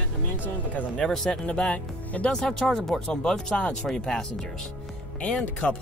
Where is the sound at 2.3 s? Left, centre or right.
Centre.